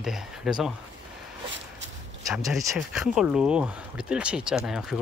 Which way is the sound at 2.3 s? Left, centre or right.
Centre.